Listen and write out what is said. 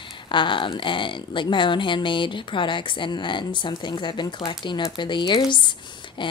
And like my own handmade products, and then some things I've been collecting over the years.